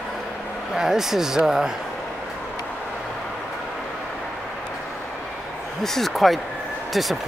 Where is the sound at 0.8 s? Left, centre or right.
Centre.